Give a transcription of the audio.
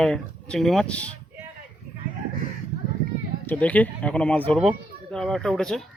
চিংড়ি মাছ। তো দেখি এখনো মাছ ধরবো। আবার একটা উঠেছে।